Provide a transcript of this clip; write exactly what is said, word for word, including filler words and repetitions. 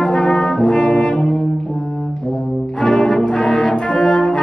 (no speech)